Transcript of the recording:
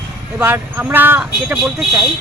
এবার আমরা যেটা বলতে চাই।